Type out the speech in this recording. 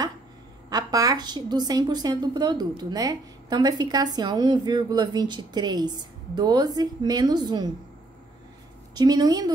A parte do 100% do produto, né? Então, vai ficar assim, ó, 1,2312 menos 1. Diminuindo